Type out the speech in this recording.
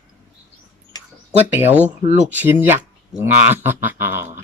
ก๋วยเตี๋ยวลูกชิ้นยักษ์